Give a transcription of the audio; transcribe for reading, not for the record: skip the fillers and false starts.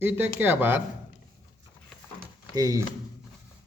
এটাকে আবার এই।